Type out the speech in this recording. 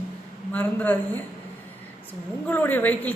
மறந்துடாதீங்க. ஸோ உங்களுடைய வெஹிக்கிள்.